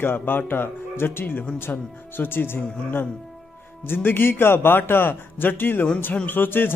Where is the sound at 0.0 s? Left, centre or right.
Left.